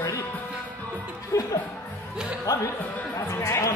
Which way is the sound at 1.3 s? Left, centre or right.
Left.